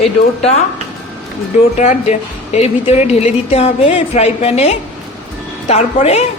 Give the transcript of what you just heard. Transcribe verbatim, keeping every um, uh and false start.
এই ডোটা ডোটা এর ভিতরে ঢেলে দিতে হবে ফ্রাই প্যানে। তারপরে।